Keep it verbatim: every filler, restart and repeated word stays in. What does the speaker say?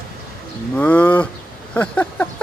Moo.